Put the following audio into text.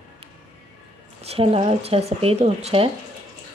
6 लाल, 6 सफ़ेद और 6।